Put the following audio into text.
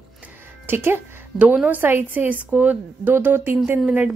ठीक है, दोनों साइड से इसको 2-2 3-3 मिनट।